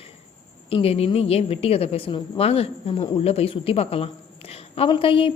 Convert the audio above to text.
இங்கே நின்று ஏன் வெட்டி கதை பேசணும்? வாங்க, நம்ம உள்ளே போய் சுற்றி பார்க்கலாம். அவள் கையை